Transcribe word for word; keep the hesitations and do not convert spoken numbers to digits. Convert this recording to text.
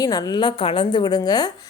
நல்லா கலந்து விடுங்க.